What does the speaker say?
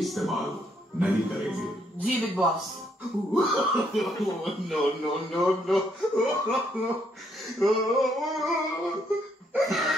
इस्तेमाल नहीं करेंगे। जी big boss. No, no, no, no.